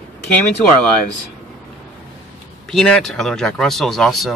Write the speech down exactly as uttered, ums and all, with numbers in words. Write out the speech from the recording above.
Came into our lives. Peanut, our little Jack Russell, is also